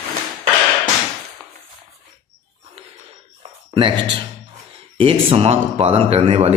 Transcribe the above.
Next, एक समान उत्पादन करने वाली।